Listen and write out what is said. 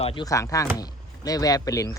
อดอยู่ข้างทางนี่เลยแวะไปเล่น